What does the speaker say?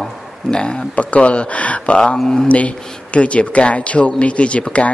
ណា បកលព្រះអង្គនេះគឺជាផ្កាឈូក នេះគឺជាផ្កា។